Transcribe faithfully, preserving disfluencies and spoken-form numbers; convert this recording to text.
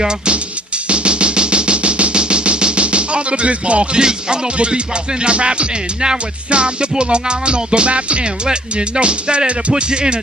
I'm the Biz Markie. I'm known for beatboxing and rap, and now it's time to put Long Island on the map and letting you know that it'll put you in a